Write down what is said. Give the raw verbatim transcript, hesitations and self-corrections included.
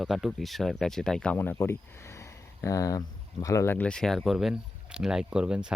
কাটুক, ঈশ্বরের কাছে তাই কামনা করি। ভালো লাগলে শেয়ার করবেন, লাইক করবেন।